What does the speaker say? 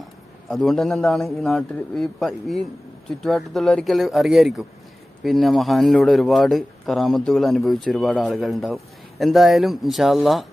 അതുകൊണ്ട് തന്നെ എന്താണ് ഈ നാട്ടിൽ ഈ ചുറ്റുവട്ടത്തുള്ളവർക്കെല്ലാം അറിയായിരിക്കും. പിന്നെ മഹാനിലൂടെ ഒരുപാട് കറാമത്തുകൾ അനുഭവിച്ച ഒരുപാട് ആളുകളുണ്ടാവും. എന്തായാലും ഇൻഷാ അല്ലാഹ്.